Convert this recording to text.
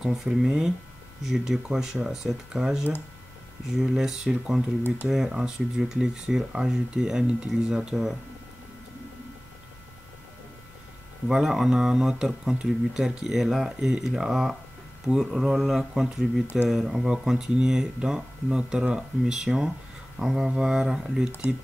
Confirmer, je décoche cette cage, je laisse sur contributeur, ensuite je clique sur ajouter un utilisateur. Voilà, on a notre contributeur qui est là et il a pour rôle contributeur. On va continuer dans notre mission. On va voir le type.